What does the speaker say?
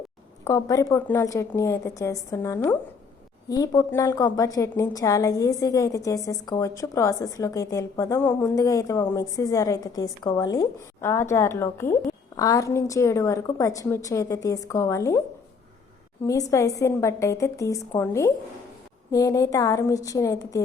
కొబ్బరి పుట్నాల చట్నీ అయితే చేస్తున్నాను. ఈ పుట్నాల కొబ్బరి చట్నీని చాలా ఈజీగా అయితే చేసేసుకోవచ్చు. ప్రాసెస్లోకి అయితే వెళ్ళిపోదాం. ముందుగా అయితే ఒక మిక్సీ జార్ అయితే తీసుకోవాలి. ఆ జార్లోకి 6 నుంచి 7 వరకు పచ్చిమిర్చి అయితే తీసుకోవాలి. మీ స్పైసీని బట్టి అయితే తీసుకోండి. నేనైతే 6 మిర్చిని అయితే